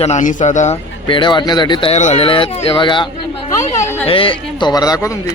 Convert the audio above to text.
नानी साधा पेढ्या वाटण्यासाठी तयार झालेल्या आहेत. हे बघा, हे तोबर दाखव तुमची.